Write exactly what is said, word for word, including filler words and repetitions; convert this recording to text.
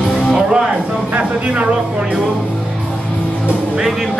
All right, some Pasadena rock for you. Made in